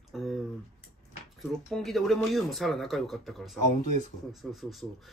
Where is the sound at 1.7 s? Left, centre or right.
Centre.